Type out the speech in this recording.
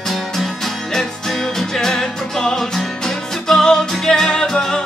Let's do the jet propulsion principle together.